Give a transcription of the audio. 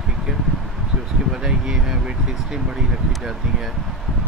ठीक है। कि उसकी वजह ये है, विड्थ इसलिए बड़ी रखी जाती है।